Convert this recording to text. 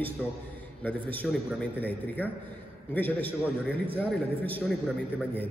Visto la deflessione puramente elettrica, invece adesso voglio realizzare la deflessione puramente magnetica.